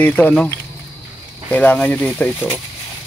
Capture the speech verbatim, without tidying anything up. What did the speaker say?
Dito ano, kailangan nyo dito ito.